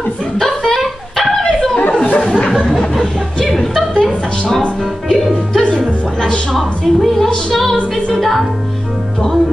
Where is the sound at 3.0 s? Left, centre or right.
Left.